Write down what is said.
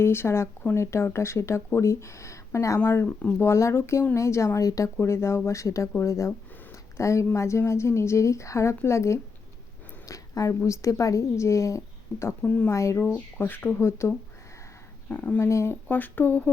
সারাক্ষণ এটা ওটা সেটা করি, মানে আমার বলারও কেউ নেই যে আমার এটা করে দাও বা সেটা করে দাও। তাই মাঝে মাঝে নিজেরই খারাপ লাগে, আর বুঝতে পারি যে তখন মায়েরও কষ্ট হতো, মানে কষ্ট।